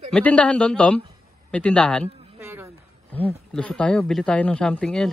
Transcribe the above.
May tindahan doon, Tom? May tindahan? Meron. Oh, lusot tayo, bili tayo ng something else.